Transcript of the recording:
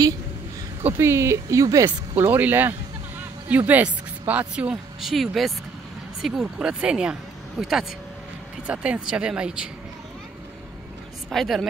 Copiii iubesc culorile, iubesc spațiu și iubesc, sigur, curățenia. Uitați, fiți atenți ce avem aici. Spider-Man.